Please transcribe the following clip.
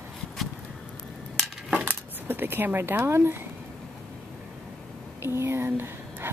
Let's put the camera down and